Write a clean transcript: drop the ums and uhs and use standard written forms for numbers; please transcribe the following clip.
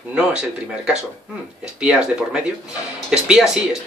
No es el primer caso. Espías de por medio. Espías sí.